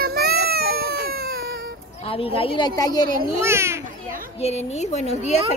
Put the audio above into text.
Abigail, ahí está Yerenis. Yerenis, buenos días.